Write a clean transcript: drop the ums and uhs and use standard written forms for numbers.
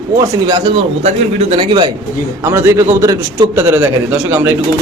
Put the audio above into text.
করছেন ভাই? আসলে বড় হুতা দিবেন ভিডিওতে নাকি ভাই? আমরা দুই একটা কবুতর একটু চোখটা ধরে দেখা দিই দর্শক, আমরা একটু কবুতর।